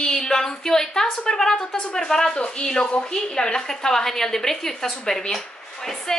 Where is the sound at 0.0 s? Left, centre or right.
Centre.